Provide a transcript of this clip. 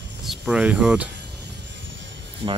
Spray hood.